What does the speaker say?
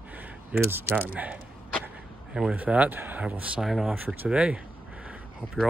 is done. And with that, I will sign off for today. Hope you're